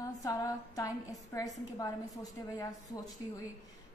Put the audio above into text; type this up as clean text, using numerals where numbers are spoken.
सारा टाइम इस पर्सन के बारे में सोचते हुए या सोचती हुई।